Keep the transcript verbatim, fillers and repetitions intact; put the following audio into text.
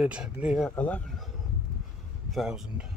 Near eleven thousand.